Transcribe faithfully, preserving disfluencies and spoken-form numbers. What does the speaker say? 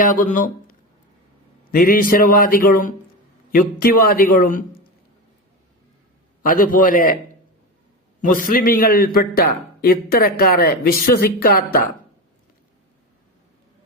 ആകുന്നു നിരീശ്വരവാദികളും യുക്തിവാദികളും അതുപോലെ മുസ്ലിമീങ്ങളിൽപ്പെട്ട ഇത്തരക്കാരെ വിശ്വസിക്കാത്ത.